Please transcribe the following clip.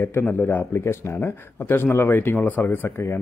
ഏറ്റവും നല്ലൊരു ആപ്ലിക്കേഷനാണ്. അത്യാവശ്യം നല്ല റേറ്റിംഗ് ഉള്ള സർവീസൊക്കെയാണ്.